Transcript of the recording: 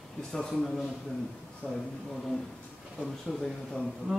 İstasyon Mevlana Trenin sahibiyim. Oradan tanışırız da yine tanıtalım.